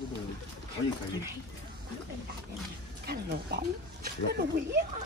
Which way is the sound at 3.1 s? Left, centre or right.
Right.